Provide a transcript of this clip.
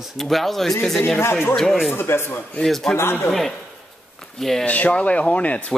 But I was always pissed they never played Jordan. Jordan. Was the best one. It was Pippen and Grant. Yeah. Charlotte Hornets.